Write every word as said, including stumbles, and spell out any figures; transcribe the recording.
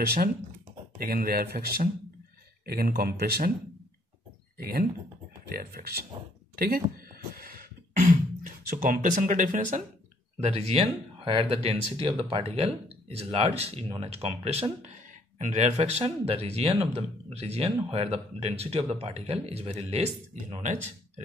Compression, again rarefaction, again compression, again rarefaction, ठीक है। So compression का definition, the region where the density of the particle is large is known as compression, and rarefaction, the region of the region where the density of the particle is very less is known as.